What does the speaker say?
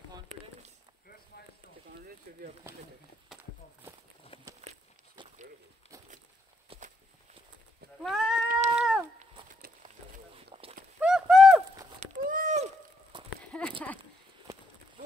Confidence. The confidence should be appreciated. Wow! Woohoo!